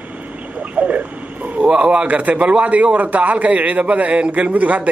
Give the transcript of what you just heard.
Waa gartay. Bal waxaad iga warantaa halka ay ciidamada Galmudug hadda.